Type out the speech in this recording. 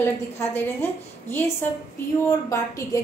Colour दिखा दे रहे हैं। ये सब प्योर बाटिक।